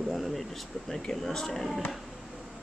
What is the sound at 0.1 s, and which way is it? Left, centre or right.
Air conditioning, centre.